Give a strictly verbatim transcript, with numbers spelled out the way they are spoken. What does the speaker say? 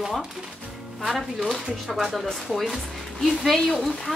Maravilhoso, que a gente tá guardando as coisas. E veio um